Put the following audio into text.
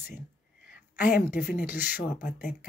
I am definitely sure about that.